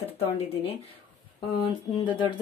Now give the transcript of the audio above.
ತೊಗೊಂಡಿದ್ದೀನಿ. ಒಂದು ದೊಡ್ಡ.